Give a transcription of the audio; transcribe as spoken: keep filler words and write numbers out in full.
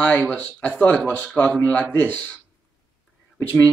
I was I thought it was carving like this, which means.